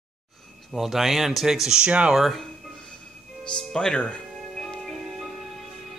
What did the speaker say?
While Diane takes a shower, spider.